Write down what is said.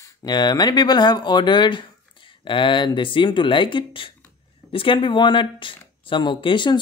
Many people have ordered and they seem to like it. This can be worn at some occasions.